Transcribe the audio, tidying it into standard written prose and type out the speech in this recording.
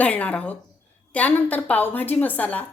घालणार आहोत. त्यानंतर पावभाजी मसाला.